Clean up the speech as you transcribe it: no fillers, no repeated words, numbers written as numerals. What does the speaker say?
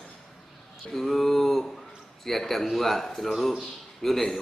သူတို့စီကတပ်မှူးကကျွန်တော်တို့မြို့နယ်။